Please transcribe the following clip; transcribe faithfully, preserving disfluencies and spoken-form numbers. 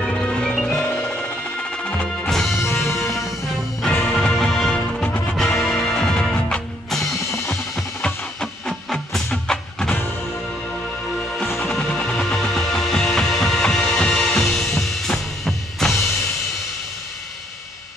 (no speech)